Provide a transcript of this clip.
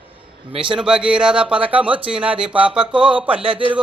Machine Bhagiratha పథకం వచ్చినది పాపకో పల్లె తిరుగు.